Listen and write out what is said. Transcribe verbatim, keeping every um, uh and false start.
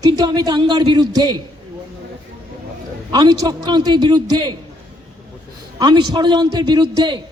কিন্তু আমি দাঙ্গার বিরুদ্ধে, আমি চক্রান্তের বিরুদ্ধে, আমি ষড়যন্ত্রের বিরুদ্ধে।